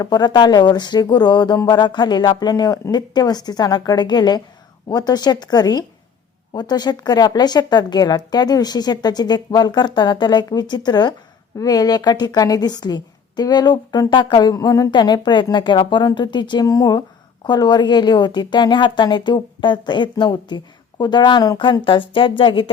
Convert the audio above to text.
परत आल्यावर श्री गुरु औदुंबराखालील आपल्या नित्य वसतिस्थानाकडे गेले व तो शेतकरी आपल्या शेतात गेला. त्या दिवशी शेताची देखभाल करताना त्याला एक विचित्र वेल एका ठिकाणी दिसली. ती वेल उपटून टाकावी म्हणून त्याने प्रयत्न केला, परंतु तिचे मूळ खोलवर गेली होती. त्याने हाताने ती उपटता येत नव्हती. कुदळ आणून खणताच त्याच जागी.